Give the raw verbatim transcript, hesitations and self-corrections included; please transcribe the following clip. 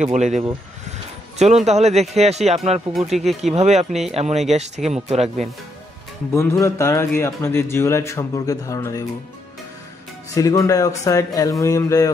বলে দেব। চলুন তাহলে দেখে আসি আপনার পুকুরটিকে কিভাবে আপনি অ্যামোনিয়া গ্যাস থেকে মুক্ত রাখবেন। বন্ধুরা, তার আগে আপনাদের জিওলাইট সম্পর্কে ধারণা দেব। Silicon dioxide, aluminium.